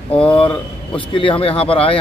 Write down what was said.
और उसके लिए हम यहाँ पर आए।